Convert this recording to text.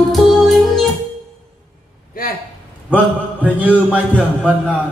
Vâng, thì như Mai Thiềng mình.